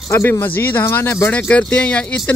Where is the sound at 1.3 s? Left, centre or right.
Left.